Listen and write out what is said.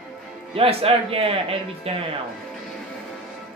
Yes, oh yeah, enemy down.